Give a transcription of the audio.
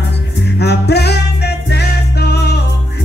Apréndete esto.